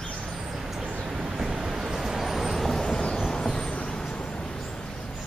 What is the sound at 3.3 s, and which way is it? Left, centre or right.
Vehicle, left.